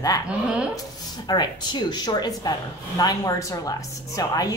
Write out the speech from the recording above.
That. All right, 2, short is better. 9 words or less. So I